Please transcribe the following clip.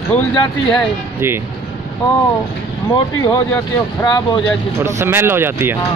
फूल जाती है जी, ओ मोटी हो जाती है, खराब हो जाती है और स्मेल हो जाती है।